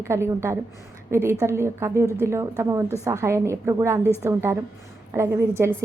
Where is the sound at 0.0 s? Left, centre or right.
Centre.